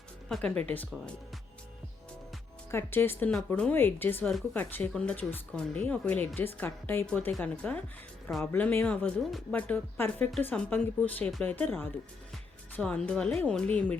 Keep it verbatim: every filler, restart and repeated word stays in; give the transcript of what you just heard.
పక్కన పెట్టేసుకోవాలి. కట్ చేస్తున్నప్పుడు ఎడ్జెస్ వరకు కట్ చేయకుండా చూసుకోండి. ఒకవేళ ఎడ్జెస్ కట్ అయిపోతే కనుక ప్రాబ్లం ఏం అవ్వదు, బట్ పర్ఫెక్ట్ సంపంగి పువ్వు షేప్లో అయితే రాదు. సో అందువల్ల ఓన్లీ.